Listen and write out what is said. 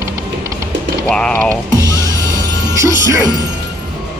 Wow. 谢谢。